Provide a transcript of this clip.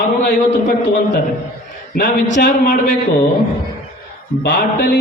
650 ರೂಪಾಯಿ ತಗೊಂತಾರೆ. ನಾ ವಿಚಾರ ಮಾಡಬೇಕು, ಬಾಟಲಿ.